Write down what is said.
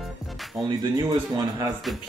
Only the newest one has the